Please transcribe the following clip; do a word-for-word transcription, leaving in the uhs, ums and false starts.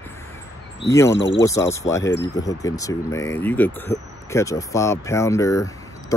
You don't know what size flathead you could hook into, man. You could catch a five pounder,